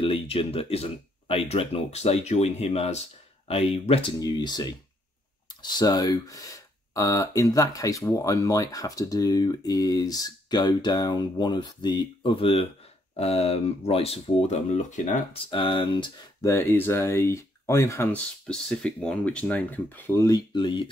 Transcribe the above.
Legion that isn't a Dreadnought, because they join him as a retinue, you see. So in that case, what I might have to do is go down one of the other Rites of War that I'm looking at, and there is a Iron Hand specific one, which name completely